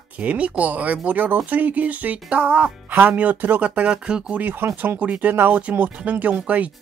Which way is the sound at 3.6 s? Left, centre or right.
Right.